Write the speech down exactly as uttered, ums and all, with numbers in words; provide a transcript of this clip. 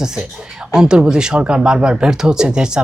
অন্তর্বর্তী সরকার বারবার ব্যর্থ হচ্ছে দেশ।